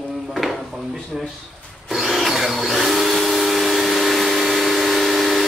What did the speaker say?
Mga pang-business, maganda.